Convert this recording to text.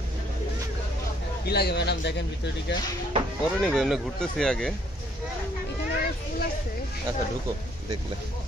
কি লাগে ম্যাডাম দেখেন ভিতর দিকে। পরে নিবো, এমনি ঘুরতেছি আগে। এখানে ফুল আছে। আচ্ছা ঢুকো দেখলে।